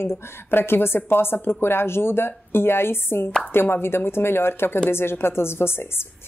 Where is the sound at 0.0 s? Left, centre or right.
Left.